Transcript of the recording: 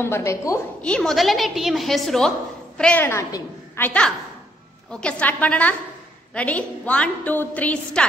ಬರಬೇಕು. ಈ ಮೊದಲನೇ ಟೀಮ್ ಹೆಸರು ಪ್ರೇರಣಾ ಟೀಮ್. ಆಯ್ತಾ? ಓಕೆ, ಸ್ಟಾರ್ಟ್ ಮಾಡೋಣ. Ready, 1 2 3 start.